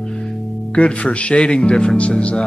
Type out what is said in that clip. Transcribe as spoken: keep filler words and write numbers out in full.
Good for shading differences. Uh,